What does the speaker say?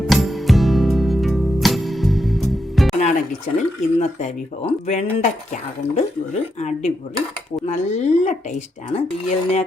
നാടൻ കിച്ചണിൽ ഇന്നത്തെ വിഭവം വെണ്ടയ്ക്ക കൊണ്ട് ഒരു അടിപൊളി നല്ല ടേസ്റ്റാണ്. തീയലിനെ.